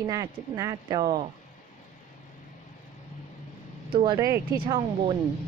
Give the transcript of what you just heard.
หน้าจอ ตัวเลขที่ช่องบน